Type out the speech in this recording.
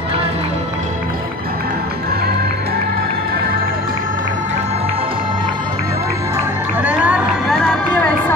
Renat Pires.